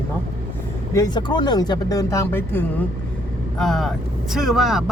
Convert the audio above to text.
เนาะ เดี๋ยวอีกสักครู่หนึ่งจะไปเดินทางไปถึง ชื่อว่า